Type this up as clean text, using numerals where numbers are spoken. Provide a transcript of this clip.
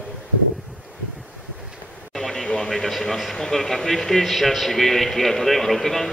様にご案内いたします。今度の各駅停車渋谷行きはただいま6番。